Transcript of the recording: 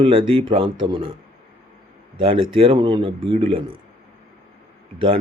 నదీ ప్రాంతమున దాని తీరమున ఉన్న బీడులను, దాని.